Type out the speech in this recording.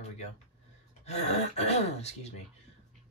There we go. Excuse me.